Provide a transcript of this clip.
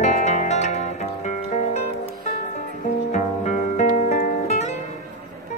(no speech)